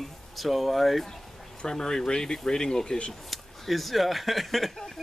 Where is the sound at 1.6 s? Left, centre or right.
Centre.